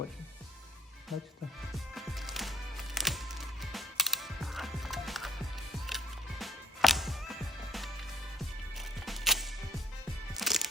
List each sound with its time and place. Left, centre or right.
1.1 s music: centre
6.4 s music: centre